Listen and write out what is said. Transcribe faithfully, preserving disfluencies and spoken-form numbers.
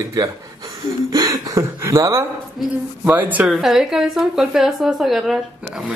Limpiar. ¿Nada? My turn. A ver, cabezón, ¿cuál pedazo vas a agarrar?